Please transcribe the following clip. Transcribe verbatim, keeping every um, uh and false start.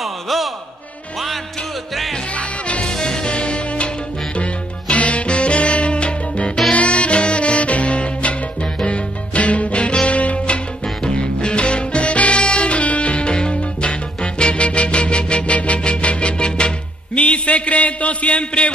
Dos, one, two, tres, cuatro. Mi secreto siempre.